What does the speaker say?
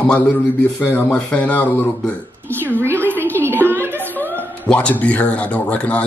I might literally be a fan. I might fan out a little bit. You really think you need help with this fool? Watch it be her and I don't recognize.